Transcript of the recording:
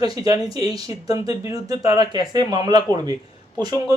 জানিয়েছে, এই সিদ্ধান্তের বিরুদ্ধে তারা ক্যাসে মামলা করবে। প্রসঙ্গত।